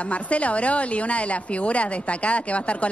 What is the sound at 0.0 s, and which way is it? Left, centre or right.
A woman's voice, left.